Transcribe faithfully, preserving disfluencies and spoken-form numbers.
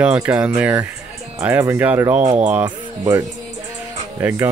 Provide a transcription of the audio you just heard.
Gunk on there. I haven't got it all off, but that gunk.